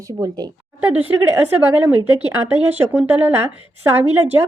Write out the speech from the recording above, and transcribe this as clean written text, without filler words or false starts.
बोलते. आता दुसरीकडे असं बघायला मिळतं की आता ह्या शकुंतलाला सावीला ज्या